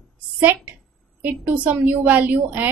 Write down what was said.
set it to some new value.